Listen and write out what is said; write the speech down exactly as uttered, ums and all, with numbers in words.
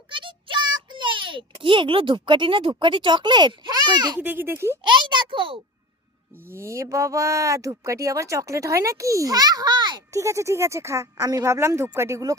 Chocolate. কি এগুলো ধূপকাঠি না ধূপকাঠি চকলেট? কই দেখি দেখি দেখি। এই দেখো। এ বাবা, ধূপকাঠি আবার চকলেট হয় নাকি? হ্যাঁ হয়। ঠিক আছে ঠিক আছে, খা। আমি ভাবলাম ধূপকাঠিগুলো।